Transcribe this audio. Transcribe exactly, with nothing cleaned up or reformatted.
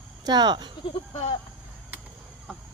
เจ้า